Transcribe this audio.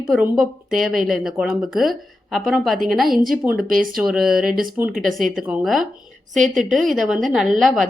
இப்போ ரொம்ப தேவையில்லை இந்த குழம்புக்கு. அப்புறம் பார்த்தீங்கன்னா இஞ்சி பூண்டு பேஸ்ட் ஒரு 2 ஸ்பூன் கிட்ட சேர்த்துக்கோங்க. சேர்த்துட்டு இதை வந்து நல்லா.